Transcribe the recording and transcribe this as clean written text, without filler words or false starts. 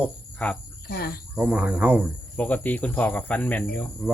ครับ ค่ะ เขามาให้เฮานี่ ปกติคุณพ่อกับฟันแม่นอยู่